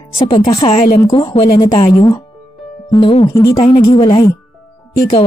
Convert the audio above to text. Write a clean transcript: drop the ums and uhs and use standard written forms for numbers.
Sa pagkakaalam ko, wala na tayo. No, hindi tayo naghiwalay. Ikaw.